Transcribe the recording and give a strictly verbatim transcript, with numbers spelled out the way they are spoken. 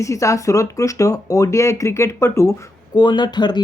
सीचा सर्वोत्कृष्ट O D I क्रिकेटपटू कोण ठरले?